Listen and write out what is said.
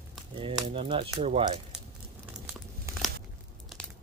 And I'm not sure why.